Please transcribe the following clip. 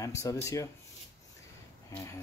Lamp service here. And